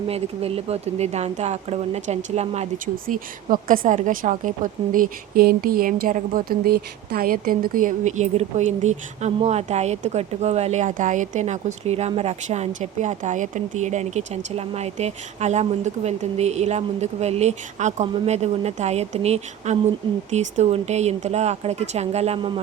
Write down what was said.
మీదకి వెళ్ళిపోతుంది. దాంతో అక్కడ ఉన్న చంచలమ్మ అది చూసి ఒక్కసారిగా షాక్ అయిపోతుంది. ఏంటి, ఏం జరగబోతుంది? తాయెత్తు ఎందుకు ఎగిరిపోయింది? అమ్మో, ఆ తాయెత్తు కట్టుకోవాలి, ఆ తాయెత్తే నాకు శ్రీరామ రక్ష అని చెప్పి ఆ తాయెత్తుని తీయడానికి చంచలమ్మ అయితే అలా ముందుకు వెళ్తుంది. ఇలా ముందుకు వెళ్ళి ఆ కొమ్మ మీద ఉన్న తాయెత్తుని తీస్తూ ఉంటే ఇంతలో అక్కడికి చెంగాలమ్మ.